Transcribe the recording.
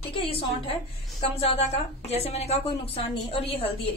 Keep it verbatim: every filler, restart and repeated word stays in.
ठीक है, ये सौंठ है, कम ज्यादा का जैसे मैंने कहा कोई नुकसान नहीं। और ये हल्दी है।